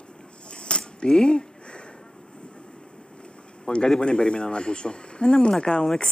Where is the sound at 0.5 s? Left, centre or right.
Left.